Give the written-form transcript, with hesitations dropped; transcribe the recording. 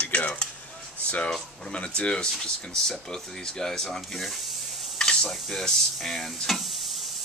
To go. So what I'm going to do is I'm just going to set both of these guys on here, just like this, and